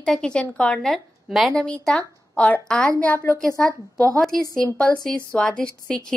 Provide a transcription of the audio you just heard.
Kitchen corner, मैं नमिता और आज मैं आप लोग के साथ बहुत ही सिंपल सी स्वादिष्ट सी।